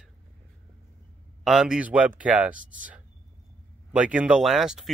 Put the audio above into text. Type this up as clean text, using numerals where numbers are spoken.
On these webcasts. Like in the last few